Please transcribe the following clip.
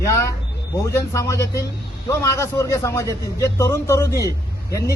या बहुजन समाजातील किंवा मागासवर्गीय समाजातील जे तरुण तरुणी यांनी.